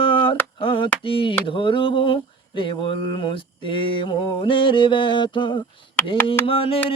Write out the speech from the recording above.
হাতি ধরবো রে বল মুস্তে মনের ব্যথা, বেইমানের।